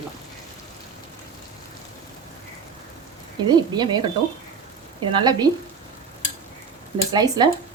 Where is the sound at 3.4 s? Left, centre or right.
Centre.